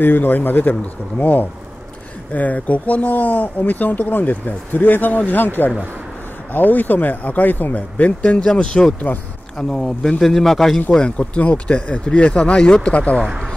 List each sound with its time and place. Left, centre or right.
0.0 s speech: left
6.5 s speech: left; by 8.8 s centre
9.1 s speech: left
9.6 s speech: centre
10.9 s speech: centre